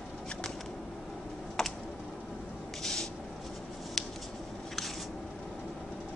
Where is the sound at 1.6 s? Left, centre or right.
Centre.